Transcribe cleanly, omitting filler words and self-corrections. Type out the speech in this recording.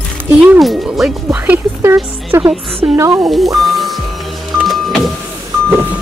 Ew, like why is there still snow?